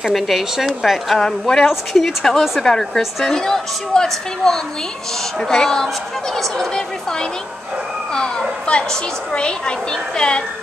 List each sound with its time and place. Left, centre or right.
0.0 s speech: centre
1.2 s a woman's voice: centre